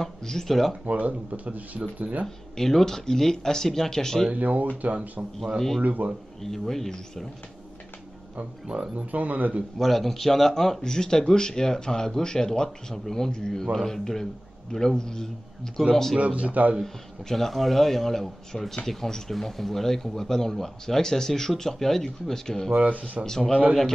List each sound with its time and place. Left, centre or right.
0.0 s speech: centre
0.8 s speech: right
2.2 s speech: centre
4.3 s speech: right
6.4 s speech: centre
8.4 s speech: right
8.9 s speech: right
9.8 s speech: centre
16.2 s speech: right
16.8 s speech: centre
22.7 s speech: right
23.2 s speech: centre